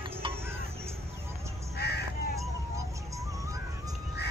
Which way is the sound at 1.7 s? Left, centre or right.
Left.